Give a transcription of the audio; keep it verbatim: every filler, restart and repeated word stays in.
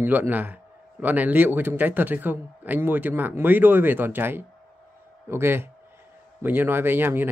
Luận là loa này liệu có chống cháy thật hay không? Anh mua trên mạng mấy đôi về toàn cháy. Ok, mình như nói với anh em như này.